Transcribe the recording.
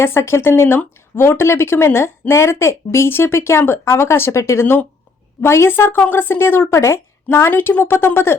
സഖ്യത്തിൽ നിന്നും വോട്ട് ലഭിക്കുമെന്ന് നേരത്തെ BJP camp അവകാശപ്പെട്ടിരുന്നു. YSR കോൺഗ്രസിന്റേതുൾപ്പെടെ 439.